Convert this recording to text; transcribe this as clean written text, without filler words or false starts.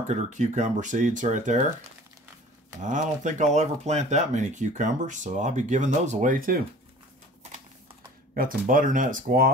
Marketer cucumber seeds right there. I don't think I'll ever plant that many cucumbers, so I'll be giving those away too. Got some butternut squash.